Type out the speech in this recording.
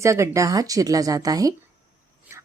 गड्डा हा चिरला जात आहे.